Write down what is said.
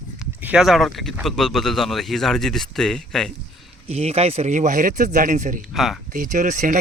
ह्या झाडावर कितपत बदल जाणवला? ही झाड जे दिसतंय काय? हे काय सर, हे व्हायरसच झाड आहे सर हे. तर याच्यावर शेंडा.